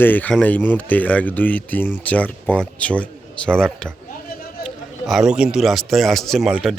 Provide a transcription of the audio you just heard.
এখানে এই মুহূর্তে 1 2 3 4 5 6 7 8টা আরও কিন্তু রাস্তায় আসছে মালটা।